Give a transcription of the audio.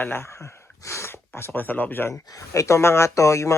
Pasok ko sa loob dyan. Ito mga to, yung mga